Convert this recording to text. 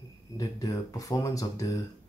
The performance of the